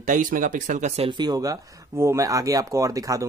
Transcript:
23 megapixel का selfie होगा, वो मैं आगे आपको और दिखा दूंगा।